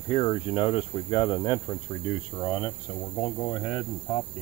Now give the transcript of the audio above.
Here, as you notice, we've got an entrance reducer on it, so we're going to go ahead and pop the